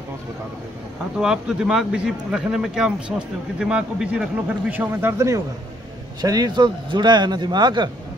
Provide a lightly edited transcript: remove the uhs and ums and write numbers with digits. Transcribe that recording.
हाँ, तो आप तो दिमाग बिजी रखने में क्या सोचते हो कि दिमाग को बिजी रख लो फिर विषयों में दर्द नहीं होगा? शरीर तो जुड़ा है ना दिमाग।